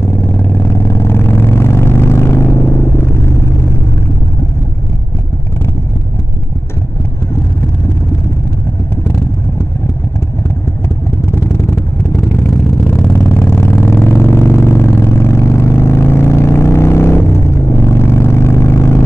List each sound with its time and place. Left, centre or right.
0.0 s vehicle: left
11.3 s vehicle: left
12.9 s vehicle: left